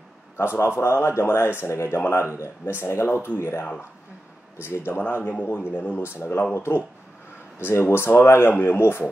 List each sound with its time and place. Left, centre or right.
0.4 s a man's voice: left
4.9 s a man's voice: left
6.5 s speech: left
7.8 s speech: left
8.5 s a man's voice: left